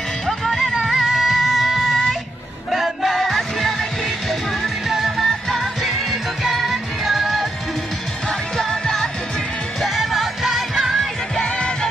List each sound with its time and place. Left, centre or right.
0.3 s music: centre
4.8 s music: centre
8.3 s music: centre
9.8 s music: centre
11.5 s music: left